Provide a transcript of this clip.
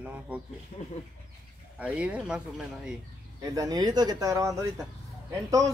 No enfoque. Ahí ves, más o menos ahí. El Danielito que está grabando ahorita. Entonces.